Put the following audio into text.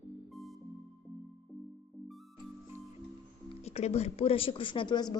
इकडे भरपूर अशी कृष्णा तुळस.